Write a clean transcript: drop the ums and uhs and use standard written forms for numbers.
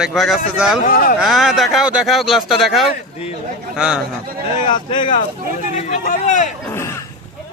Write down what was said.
এক ভাগ আছে জাল। হ্যাঁ, দেখাও দেখাও, গ্লাসটা দেখাও। হ্যাঁ হ্যাঁ। ঠিক আছে, ঠিক আছে।